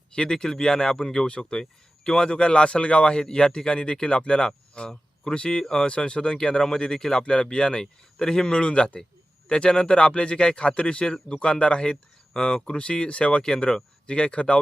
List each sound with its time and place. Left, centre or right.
0.2 s a man's voice: left
8.6 s a man's voice: left
12.8 s a man's voice: left